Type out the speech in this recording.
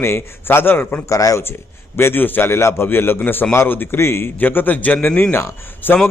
સાદર અર્પણ કરાયો છે. 2 દિવસ ચાલેલા ભવ્ય લગ્ન સમારોહ દીકરી જગત જનનીના સમગ્ર.